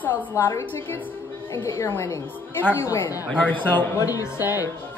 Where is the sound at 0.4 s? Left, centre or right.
Left.